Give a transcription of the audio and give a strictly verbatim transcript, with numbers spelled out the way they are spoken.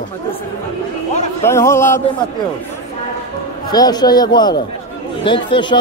Tá enrolado, hein, Matheus? Fecha aí agora. Tem que fechar.